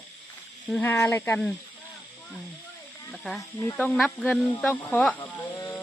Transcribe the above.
ฮือฮาอะไรกัน นะคะ มีต้องนับเงินต้องเคาะ